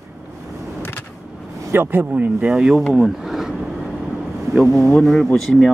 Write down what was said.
옆에 부분인데요. 요 부분을 보시면.